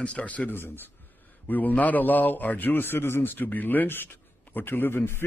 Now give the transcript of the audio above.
Our citizens. We will not allow our Jewish citizens to be lynched or to live in fear.